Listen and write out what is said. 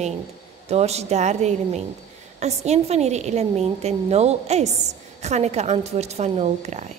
Daar is die derde element. As een van hierdie elemente 0 is, gaan ek 'n antwoord van 0 kry.